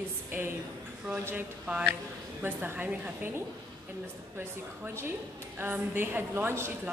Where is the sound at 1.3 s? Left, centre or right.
Centre.